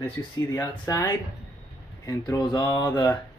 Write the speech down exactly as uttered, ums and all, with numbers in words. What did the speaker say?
Lets you see the outside and throws all the